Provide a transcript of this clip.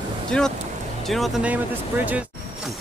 Do you know what the name of this bridge is?